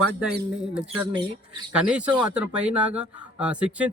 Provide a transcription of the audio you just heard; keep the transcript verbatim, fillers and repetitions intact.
ఉపాధ్యాయుని, లెక్చరర్ని కనీసం అతని పైన శిక్షించ.